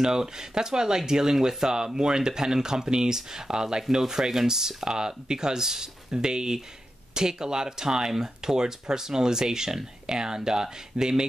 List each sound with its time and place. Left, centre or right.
0.0 s speech: centre